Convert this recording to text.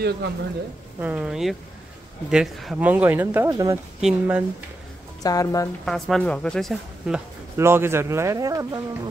यो धेरै महँगो होइन नि त, जम्मा 3 मान 4 मान 5 मान भएको रहेछ। ल लगेजहरू लगाएर आमामामा।